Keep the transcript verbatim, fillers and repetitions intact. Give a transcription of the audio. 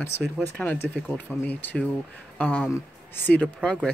So it was kind of difficult for me to um, see the progress.